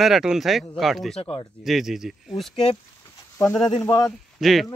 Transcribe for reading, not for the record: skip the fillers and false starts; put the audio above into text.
रटून से काट दी। जी जी जी। उसके 15 दिन बाद जी।